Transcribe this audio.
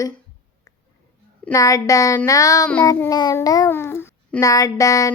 நடனம். நடனம்.